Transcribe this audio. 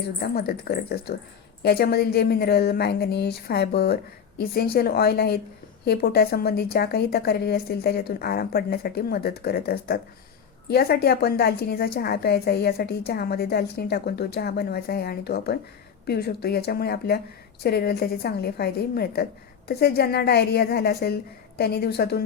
सुद्धा मदत करत असतो. याच्यामधील जे mineral, manganese, fibre, essential oil आहेत, हे पोटासंबंधित ज्या काही तक्रारी असतील त्याच्यातून आराम पडण्यासाठी मदत करत असतात. यासाठी आपण दालचिनीचा चहा प्यायचा आहे. यासाठी चहामध्ये दालचिनी टाकून तो चहा बनवायचा आहे आणि तो आपण पिऊ शकतो. याच्यामुळे आपल्या शरीराला त्याचे चांगले फायदे मिळतात. तसेच ज्यांना डायरिया झाला असेल त्यांनी दिवसातून